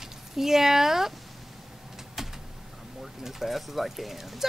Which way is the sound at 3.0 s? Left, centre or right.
Centre.